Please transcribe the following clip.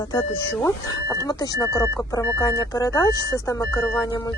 Та дощу, автоматична коробка перемикання передач, система керування.